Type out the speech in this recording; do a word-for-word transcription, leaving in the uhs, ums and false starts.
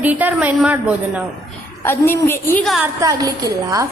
Determine ಮಾಡ್ಬೋದು ನಾವು. ಅದು ನಿಮಗೆ ಈಗ ಅರ್ಥ ಆಗ್ಲಿಕ್ಕಿಲ್ಲ.